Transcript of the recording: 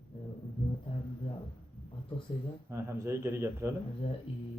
Attık seyda. Ha, hemzeyi geri getirelim. Hemze.